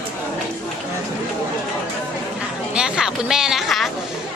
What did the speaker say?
เนี่ยค่ะ คุณแม่นะคะ